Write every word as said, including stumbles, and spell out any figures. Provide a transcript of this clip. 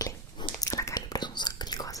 Alla Carly ho preso un sacco di cose.